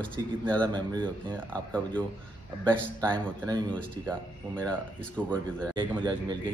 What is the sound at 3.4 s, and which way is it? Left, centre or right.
Speech, centre.